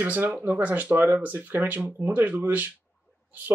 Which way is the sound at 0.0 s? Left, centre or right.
Right.